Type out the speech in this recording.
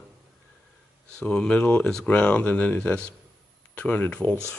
So middle is ground, and then it has 200 volts.